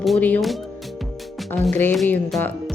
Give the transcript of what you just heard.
பூரியும் கிரேவியும் தான்.